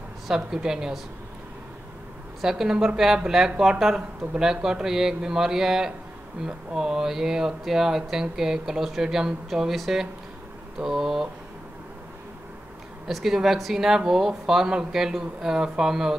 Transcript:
Subcutaneous. Second number पे है black quarter. तो ब्लैक क्वार्टर ये एक बीमारी है और ये होती है I think Clostridium 24 से। तो इसकी जो वैक्सीन है वो formal killed form में।